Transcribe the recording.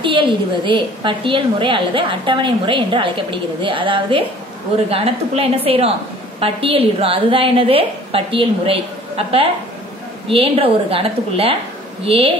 பட்டியல் இடுவது பட்டியல் முறை அல்லது அட்டவணை முறை என்று அழைக்கப்படுகிறது. அதாவது ஒரு கணத்துக்குள்ள என்ன செய்யறோம்? பட்டியல் இடுறோம். அதுதான் என்னது? பட்டியல் முறை. அப்ப ஏன்ற ஒரு கணத்துக்குள்ள ஏ.